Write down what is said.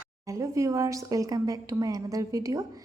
Hello viewers, welcome back to my another video.